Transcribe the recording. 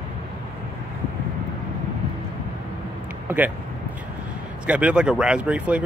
Okay. It's got a bit of like a raspberry flavor.